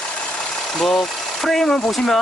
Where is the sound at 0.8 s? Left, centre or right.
Centre.